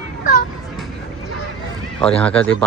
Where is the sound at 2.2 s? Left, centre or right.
Centre.